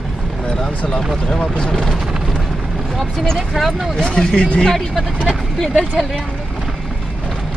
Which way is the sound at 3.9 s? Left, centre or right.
Left.